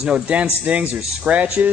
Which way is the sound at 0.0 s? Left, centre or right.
Centre.